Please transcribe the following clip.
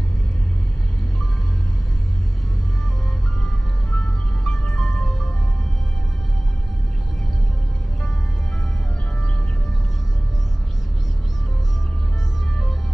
(no speech)